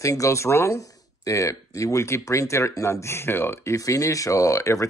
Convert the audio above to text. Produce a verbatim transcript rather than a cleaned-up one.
Thing goes wrong, uh, it will keep printing until it finish or everything.